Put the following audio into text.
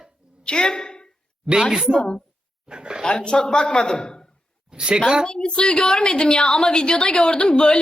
Kim? Bengisu. Ben çok bakmadım. Seka. Ben Bengisu'yu görmedim ya ama videoda gördüm böyle.